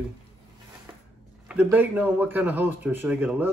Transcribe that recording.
Debating on what kind of holster. Should I get a leather?